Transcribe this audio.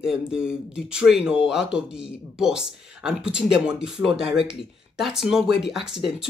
the train or out of the bus and putting them on the floor directly. That's not where the accident